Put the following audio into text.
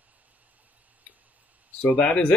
So that is